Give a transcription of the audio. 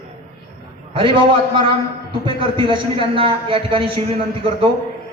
हरिभाऊ आत्माराम तुपे करतील अशी मी त्यांना या ठिकाणी शिवविनंती करतो.